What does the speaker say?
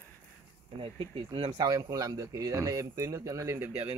Cái này thích thì năm sau em không làm được thì ra đây em tưới nước cho nó lên đẹp đẹp lên.